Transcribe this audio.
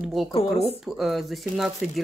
Футболка кроп за 17.